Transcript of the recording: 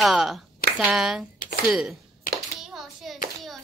2、3、4。